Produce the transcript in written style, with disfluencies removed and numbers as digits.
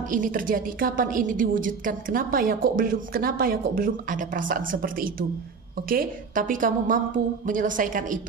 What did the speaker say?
Ini terjadi, kapan ini diwujudkan, kenapa ya kok belum, kenapa ya kok belum, ada perasaan seperti itu. Oke, tapi kamu mampu menyelesaikan itu.